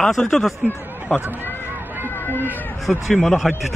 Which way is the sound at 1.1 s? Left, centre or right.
Left.